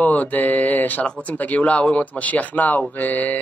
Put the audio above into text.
שאנחנו רוצים את הגאולה, we want משיח now.